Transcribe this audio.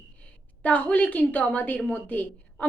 তাহলে কিন্তু আমাদের মধ্যে।